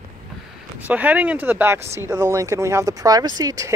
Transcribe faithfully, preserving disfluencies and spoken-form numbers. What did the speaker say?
So heading into the back seat of the Lincoln, we have the privacy